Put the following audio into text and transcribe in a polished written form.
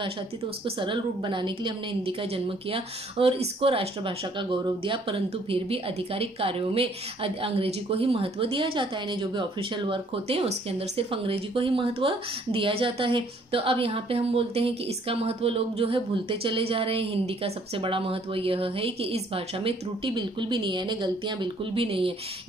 भाषा थी, तो उसको सरल रूप बनाने के लिए हमने हिंदी का जन्म किया और इसको राष्ट्रभाषा का गौरव दिया। परंतु फिर भी आधिकारिक कार्यों में अंग्रेजी को ही महत्व दिया जाता है, यानी जो भी ऑफिशियल वर्क होते हैं उसके अंदर सिर्फ अंग्रेजी को ही महत्व दिया जाता है। तो अब यहाँ पे हम बोलते हैं कि इसका महत्व लोग जो है भूलते चले जा रहे हैं। हिंदी का सबसे बड़ा महत्व यह है कि इस भाषा में त्रुटि बिल्कुल भी नहीं है, यानी गलतियाँ बिल्कुल भी नहीं है।